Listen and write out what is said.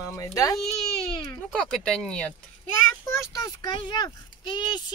Мамой, да? Нет. Ну как это нет? Я просто сказал, ты.